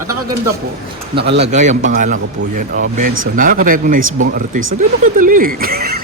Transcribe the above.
At nakaganda po, nakalagay ang pangalan ko po yan. Oh, Benson. Nakaka-recognize bang artista? Gano'n kadali.